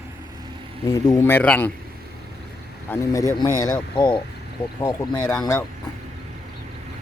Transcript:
นี่ดูแม่รัง อันนี้ไม่เรียกแม่แล้ว พ่อโคตรพ่อโคตรแม่รังแล้ว